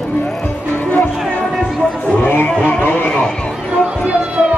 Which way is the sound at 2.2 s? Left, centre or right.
Left.